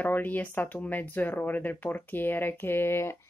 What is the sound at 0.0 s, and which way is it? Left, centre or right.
Speech, left.